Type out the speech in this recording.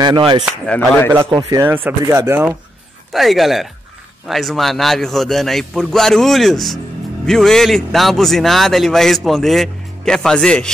É nóis. É nóis. Valeu pela confiança, brigadão. Tá aí, galera. Mais uma nave rodando aí por Guarulhos. Viu ele? Dá uma buzinada, ele vai responder. Quer fazer?